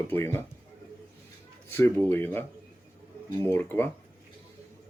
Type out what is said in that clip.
Картоплина, цибулина, морква.